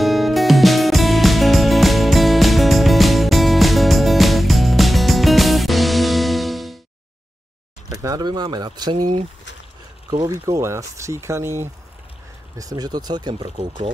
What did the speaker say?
Tak nádoby máme natřený, kovový koule nastříkaný, myslím, že to celkem prokouklo.